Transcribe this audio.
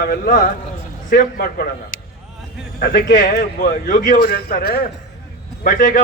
ನಾವೆಲ್ಲ ಸೇಫ್ ಮಾಡ್ಕೊಳ್ಳೋಣ. ಅದಕ್ಕೆ ಯೋಗಿ ಅವರು ಹೇಳ್ತಾರೆ, ಬಟೇಗ.